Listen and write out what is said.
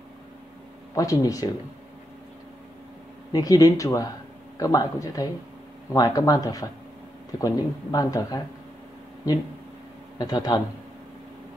Quá trình lịch sử. Nên khi đến chùa, các bạn cũng sẽ thấy ngoài các ban thờ Phật thì còn những ban thờ khác như là thờ thần.